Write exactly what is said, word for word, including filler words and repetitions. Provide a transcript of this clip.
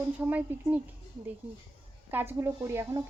কোন সময় পিকনিক দেখি, কাজগুলো করি এখনও।